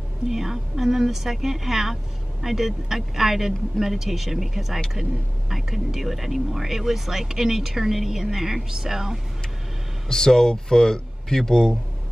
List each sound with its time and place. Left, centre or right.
0.3 s speech: centre
10.0 s speech: centre